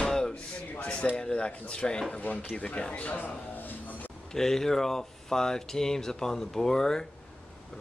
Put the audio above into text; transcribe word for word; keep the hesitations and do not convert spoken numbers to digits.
Close to stay under that constraint of one cubic inch. Okay, here are all five teams up on the board.